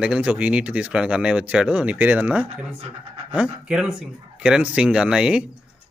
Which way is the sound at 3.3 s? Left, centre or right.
Right.